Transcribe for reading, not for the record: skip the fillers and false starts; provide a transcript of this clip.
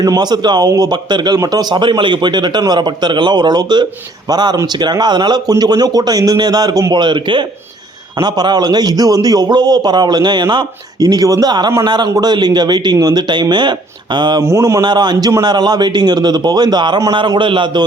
2 மாதத்துக்கு அவங்க பக்தர்கள் மற்றும் சபரிமலைக்கு போயிட்டு ரிட்டர்ன் வர பக்தர்கள்லாம் ஓரளவுக்கு வர ஆரம்பிச்சுக்கிறாங்க. அதனால் கொஞ்சம் கொஞ்சம் கூட்டம் இருந்துக்கினே தான் இருக்கும் போல இருக்குது. ஆனால் பரவாயில்லைங்க, இது வந்து எவ்வளவோ பரவாயில்லைங்க. ஏன்னா இன்றைக்கி வந்து அரை மணி நேரம் கூட இல்லைங்க வெயிட்டிங் வந்து டைமு. 3 மணி நேரம் 5 மணி நேரம்லாம் வெயிட்டிங் இருந்தது போக இந்த அரை மணி நேரம் கூட இல்லாதது.